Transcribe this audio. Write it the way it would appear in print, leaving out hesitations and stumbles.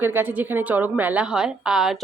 কাছে যেখানে চড়ক মেলা হয়। আর।